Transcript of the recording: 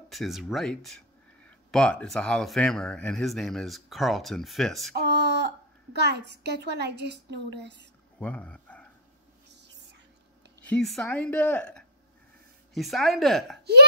Is right. But it's a Hall of Famer, and his name is Carlton Fisk. Guys, guess what I just noticed? What? He signed it. He signed it.